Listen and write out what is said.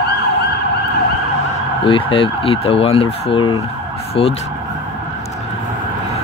We have eat a wonderful food.